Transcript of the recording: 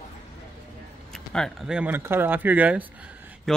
Alright, I think I'm going to cut it off here, guys. You'll